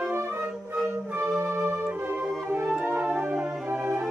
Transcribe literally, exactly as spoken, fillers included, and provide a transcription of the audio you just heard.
(no speech)